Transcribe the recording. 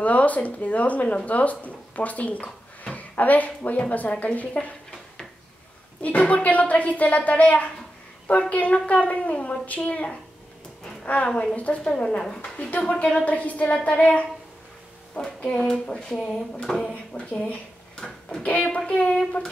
2 entre 2 menos 2 por 5. A ver, voy a pasar a calificar. ¿Y tú por qué no trajiste la tarea? Porque no cabe en mi mochila. Ah, bueno, estás perdonado. ¿Y tú por qué no trajiste la tarea? ¿Por qué? ¿Por qué? ¿Por qué? ¿Por qué? ¿Por qué? ¿Por qué? ¿Por qué?